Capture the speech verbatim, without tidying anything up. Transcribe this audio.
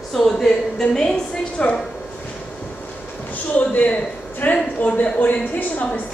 So the, the main sector show the trend or the orientation of.